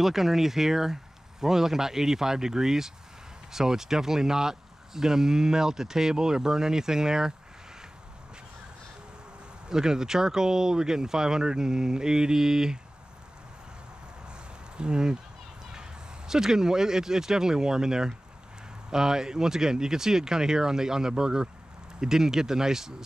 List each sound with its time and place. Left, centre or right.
0.0 s speech: centre
9.7 s speech: right
14.8 s speech: right